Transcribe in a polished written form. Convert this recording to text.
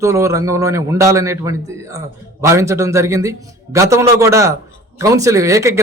రంగంలోనే ఉండాలనేటువంటి భావించడం జరిగింది. గతంలో కూడా కౌన్సిల్ ఏకగ్రీవ.